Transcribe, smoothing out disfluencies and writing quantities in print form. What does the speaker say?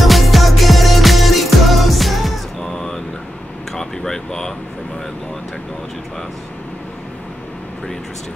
Without getting any closer. On copyright law for my law and technology class. Pretty interesting.